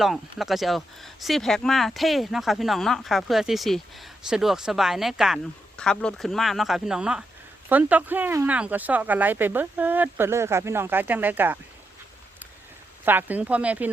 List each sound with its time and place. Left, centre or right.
0.0 s speech: centre
13.1 s speech: centre